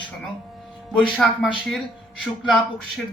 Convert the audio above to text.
শোনো। বৈশাখ মাসের শুক্লাপক্ষের।